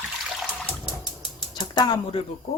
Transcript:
적당한 물을 붓고.